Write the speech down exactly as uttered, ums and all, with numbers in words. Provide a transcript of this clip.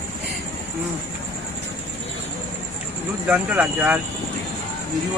হুম, দুর্দান্ত লাগছে। আর।